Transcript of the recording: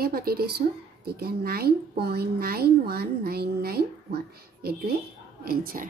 পাতি দিছোঁ, গতিকে 9.91991, এইটোৱে এনচাৰ।